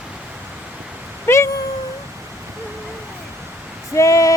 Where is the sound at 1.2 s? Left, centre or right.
Left.